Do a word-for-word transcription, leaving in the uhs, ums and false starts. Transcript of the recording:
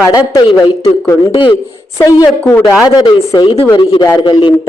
படத்தை வைத்துக்கொண்டு செய்யக்கூடாததை செய்து வருகிறார்கள் என்.